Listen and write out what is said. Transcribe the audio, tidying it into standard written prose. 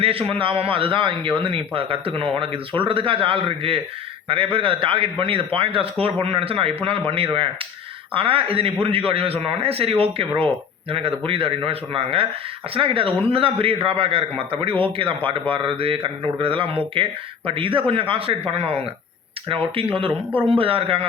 வினேஷும் வந்து ஆமாம்மா அதுதான் இங்கே வந்து நீ இப்போ கற்றுக்கணும், உனக்கு இது சொல்கிறதுக்காச்சும் ஆள் இருக்குது, நிறைய பேருக்கு அதை டார்கெட் பண்ணி இதை பாயிண்ட்டாக ஸ்கோர் பண்ணணும்னு நினச்சா நான் எப்படினாலும் பண்ணிடுவேன், ஆனால் இதை நீ புரிஞ்சிக்கோ அப்படின்னு சொன்னோடனே சரி ஓகே ப்ரோ எனக்கு அது புரியுது அப்படின்னு மாதிரி சொன்னாங்க. அர்ச்சனா கிட்ட அது ஒன்று தான் பெரிய ட்ராபேக்காக இருக்குது. மற்றபடி ஓகே தான், பாட்டு பாடுறது கண்டென்ட் கொடுக்குறதெல்லாம் ஓகே. பட் இதை கொஞ்சம் கான்சன்ட்ரேட் பண்ணணும் அவங்க. ஏன்னா ஒர்க்கிங்கில் வந்து ரொம்ப ரொம்ப இதாக இருக்காங்க.